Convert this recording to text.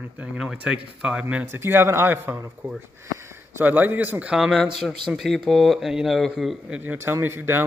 Anything. It only take you 5 minutes if you have an iPhone, of course. So I'd like to get some comments from some people, you know, who, you know, tell me if you've downloaded.